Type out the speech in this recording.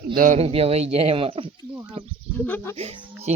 10 રૂપિયા વહી ગયા એમાં. બહુ.